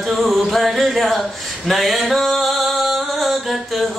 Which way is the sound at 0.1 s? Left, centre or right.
Centre.